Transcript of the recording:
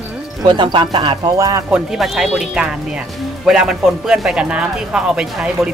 ควรทำความสะอาดเพราะว่าคนที่มาใช้บริการเนี่ยเวลามันปนเปื้อนไปกับน้ำที่เขาเอาไปใช้บริ